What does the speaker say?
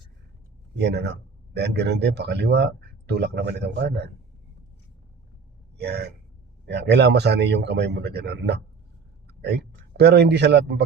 Yan ano. Then, ganun din, pakaliwa, tulak naman itong kanan. Yan. Yan. Kailangan masanay yung kamay mo na gano'n, no? Okay? Pero hindi sa lahat ng